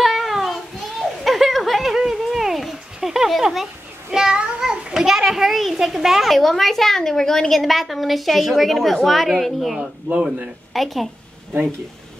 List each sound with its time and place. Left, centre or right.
0.0 s child singing: centre
1.2 s a sound: centre
4.1 s a child's voice: centre
9.8 s speech: centre
10.7 s speech: centre